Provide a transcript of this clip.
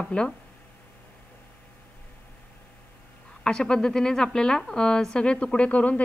आपलं. अशा पद्धतीनेच आपल्याला सगळे तुकडे करून.